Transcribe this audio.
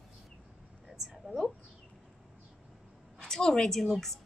Let's have a look. It already looks